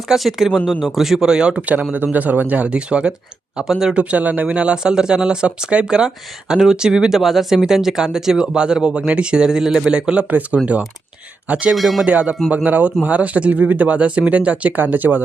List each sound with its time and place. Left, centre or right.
0.1 s speech: centre
1.6 s speech: right; by 3.9 s centre
3.9 s speech: right
11.7 s speech: centre
12.0 s speech: centre